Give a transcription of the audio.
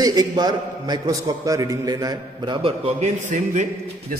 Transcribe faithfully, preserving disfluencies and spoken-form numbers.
एक बार माइक्रोस्कोप का रीडिंग लेना है, बराबर। तो again same way.